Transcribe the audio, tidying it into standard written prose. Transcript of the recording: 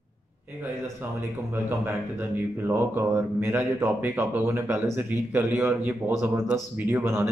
Hey guys, अस्सलाम वालेकुम, welcome back to the new vlog। और मेरा ये टॉपिक आप लोगों ने पहले से रीड कर लिया और ये बहुत ज़बरदस्त वीडियो बनाने।